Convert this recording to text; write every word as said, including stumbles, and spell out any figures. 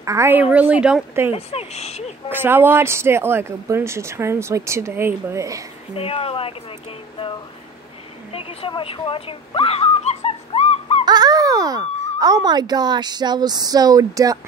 I really don't think. It's like sheep. Cause I watched it like a bunch of times, like today, but they are lagging my game though. Thank you so much for watching. Uh-uh! Oh my gosh, that was so dumb.